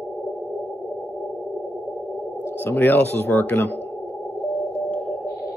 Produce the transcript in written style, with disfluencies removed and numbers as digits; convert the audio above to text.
Somebody else is working them.